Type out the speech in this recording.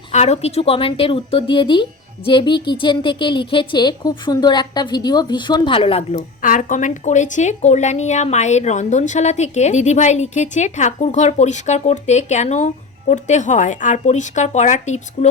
আরও কিছু কমেন্টের উত্তর দিয়ে দিই। জেবি কিচেন থেকে লিখেছে, খুব সুন্দর একটা ভিডিও, ভীষণ ভালো লাগলো। আর কমেন্ট করেছে কল্যাণিয়া মায়ের রন্ধনশালা থেকে দিদিভাই লিখেছে, ঠাকুর ঘর পরিষ্কার করতে কেন করতে হয় আর পরিষ্কার করার টিপসগুলো।